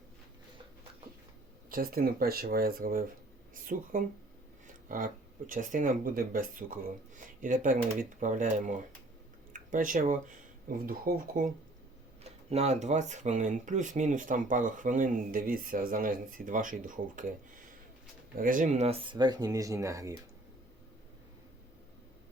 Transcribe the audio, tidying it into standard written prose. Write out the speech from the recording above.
Частину печива я зробив з цукром, а частина буде без цукру. І тепер ми відправляємо печиво в духовку на 20 хвилин, плюс-мінус там пару хвилин, дивіться, в залежності від вашої духовки. Режим у нас верхній, нижній нагрів.